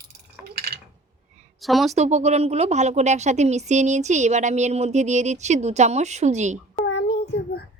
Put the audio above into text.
সমস্ত উপকরণগুলো ভালো করে একসাথে মিশিয়ে নিয়েছি। এবার আমি এর মধ্যে দিয়ে দিচ্ছি 2 চামচ সুজি। আমি।